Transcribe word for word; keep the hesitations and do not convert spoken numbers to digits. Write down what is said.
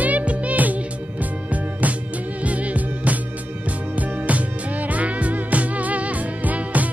Seem to be that I.